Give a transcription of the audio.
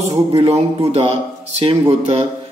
Who belong to the same Gotra.